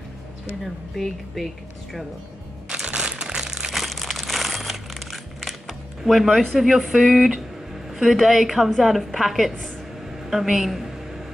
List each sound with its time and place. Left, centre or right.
0.9 s a woman's voice: centre
2.7 s crumpling: centre
3.7 s crumpling: centre
7.9 s a woman's voice: centre
10.2 s a sound: centre